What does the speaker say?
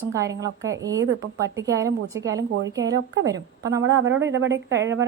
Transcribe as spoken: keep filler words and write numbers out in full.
കാര്യങ്ങളൊക്കെ ഏത് ഇപ്പം പട്ടിക്കായാലും പൂച്ചയ്ക്കായാലും കോഴിക്കായാലും ഒക്കെ വരും. അപ്പം നമ്മൾ അവരോട് ഇടപെടി.